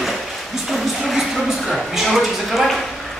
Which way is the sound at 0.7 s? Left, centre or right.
Centre.